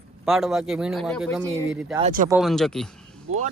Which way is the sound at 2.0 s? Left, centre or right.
Right.